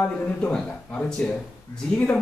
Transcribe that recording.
ിരുന്നിട്ടുമല്ല, മറിച്ച് ജീവിതം.